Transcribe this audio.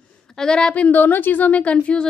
अगर आप इन दोनों चीज़ों में कंफ्यूज।